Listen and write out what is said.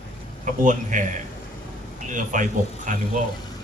ขบวนแห่ เรือไฟบกคาร์นิวัล